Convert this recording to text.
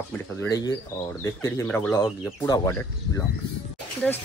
आप मेरे साथ जुड़िए और देखते रहिए मेरा ब्लॉग, ये पूरा वार्डर ब्लॉग। दोस्तों।